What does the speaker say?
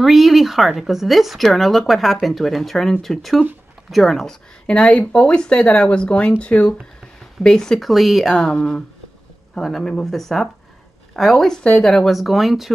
Really hard because this journal, look what happened to it and turned into two journals. And I always say that I was going to basically, hold on, let me move this up. I always say that I was going to